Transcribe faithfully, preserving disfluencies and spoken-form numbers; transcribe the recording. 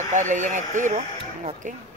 Le di en el tiro, aquí.